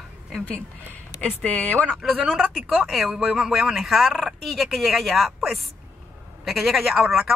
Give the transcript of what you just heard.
En fin. Bueno, los veo en un ratico. Voy a manejar y ya que llega ya, pues, ya que llega ya abro la cámara.